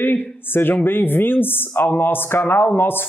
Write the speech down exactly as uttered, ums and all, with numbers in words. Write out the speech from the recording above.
Sejam bem-vindos ao nosso canal, nosso